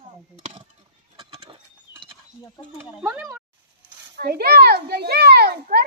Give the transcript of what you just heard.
Jaydev Jaydev.